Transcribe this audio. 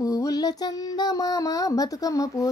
పువ్వుల చందమామ బతుకమ్మ.